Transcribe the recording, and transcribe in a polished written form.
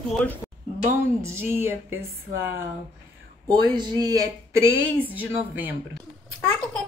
Bom dia, pessoal! Hoje é 3 de novembro. Ontem foi.